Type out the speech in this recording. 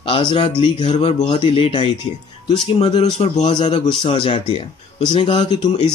आज रात ली घर पर बहुत ही लेट आई थी तो उसकी मदर उस पर बहुत ज्यादा गुस्सा हो जाती है। उसने कहा कि तुम इस